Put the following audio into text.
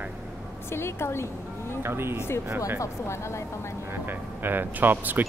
ซีรีส์เกาหลี เกาหลี สืบสวน โอเค สอบสวนอะไรประมาณนี้ โอเคชอบ Squid.